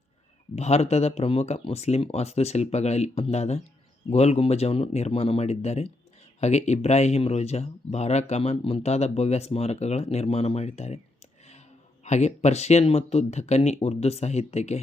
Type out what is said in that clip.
ಭಾರತದ ಪ್ರಮುಖ ಮುಸ್ಲಿಂ ವಾಸ್ತುಶಿಲ್ಪಗಳಲ್ಲಿ ಒಂದಾದ ಗೋಲ್ ಗುಂಬಜವನ್ನು ನಿರ್ಮಾಣ ಮಾಡಿದ್ದಾರೆ. ಹಾಗೆ ಇಬ್ರಾಹಿಂ ರೋಜಾ, ಬಾರಾ ಕಮಾನ್ ಮುಂತಾದ ಭವ್ಯ ಸ್ಮಾರಕಗಳ ನಿರ್ಮಾಣ ಮಾಡಿದ್ದಾರೆ. ಹಾಗೆ ಪರ್ಷಿಯನ್ ಮತ್ತು ದಖನಿ ಉರ್ದು ಸಾಹಿತ್ಯಕ್ಕೆ.